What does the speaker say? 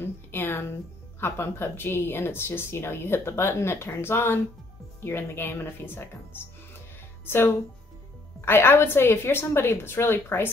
And hop on PUBG, and it's just, you know, you hit the button, it turns on, you're in the game in a few seconds. So I would say if you're somebody that's really price